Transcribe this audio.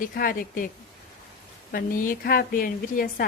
ดีค่ะเด็กๆ วันนี้คาบเรียนวิทยาศาสตร์